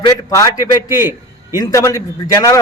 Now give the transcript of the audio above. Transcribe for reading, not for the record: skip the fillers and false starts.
Party పెట్టి ఇంతమంది జనాలు.